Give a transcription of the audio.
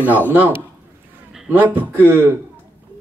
Não. Não é porque.